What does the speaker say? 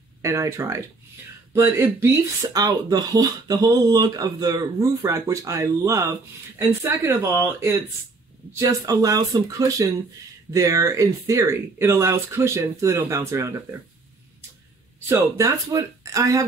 And I tried. But it beefs out the whole look of the roof rack, which I love. And second of all, it's just allows some cushion there in theory. It allows cushion so they don't bounce around up there. So that's what I have.